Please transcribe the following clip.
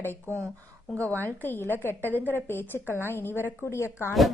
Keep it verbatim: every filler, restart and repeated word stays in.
கிடைக்கும். உங்கள் வாழ்க்கையில் கெட்டதுங்கிற பேச்சுக்கெல்லாம் இனி வரக்கூடிய காலம்.